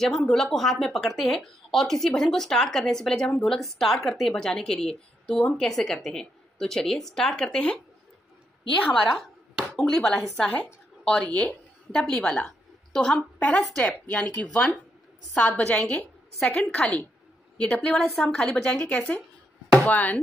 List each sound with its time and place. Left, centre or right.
0.0 s a woman's voice: centre
8.8 s a woman's voice: centre
19.9 s chopping: centre